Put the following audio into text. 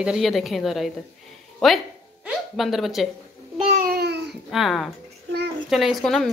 इधर ये देखें ज़रा इधर, ओए बंदर बच्चे। हाँ चले इसको ना।